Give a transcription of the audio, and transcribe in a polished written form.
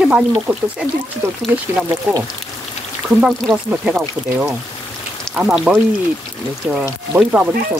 많이 먹고 또 샌드위치도 두 개씩이나 먹고 금방 돌아서면 배가 고프대요. 아마 머위밥을 해서.